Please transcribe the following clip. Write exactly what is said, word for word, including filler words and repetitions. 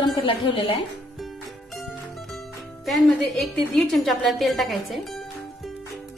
करायला ठेवलेला आहे. पॅन मध्ये एक ते दीड चमचा आपल्याला तेल टाकायचंय.